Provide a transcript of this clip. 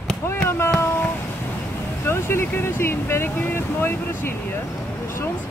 Hoi allemaal! Zoals jullie kunnen zien ben ik nu in het mooie Brazilië. De zon.